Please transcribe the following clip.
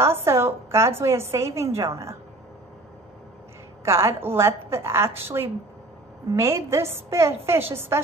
Also God's way of saving Jonah. God actually made this fish especially.